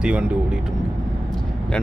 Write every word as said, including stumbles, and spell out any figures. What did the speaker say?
ഈ വണ്ടി ഓടിയിട്ടുണ്ട്.